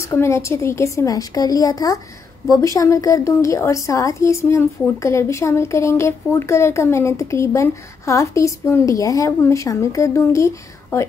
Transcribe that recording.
इसको मैंने अच्छे तरीके से मैश कर लिया था, वो भी शामिल कर दूंगी। और साथ ही इसमें हम फूड कलर भी शामिल करेंगे। फूड कलर का मैंने तकरीबन ½ टीस्पून लिया है, वो मैं शामिल कर दूंगी। और